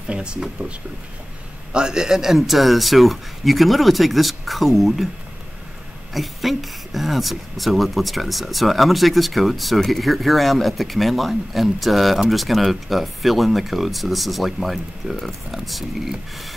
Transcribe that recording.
Fancy a PostScript. So you can literally take this code. I think, let's see. So let's try this out. So I'm going to take this code. So here I am at the command line, and I'm just going to fill in the code. So this is like my fancy.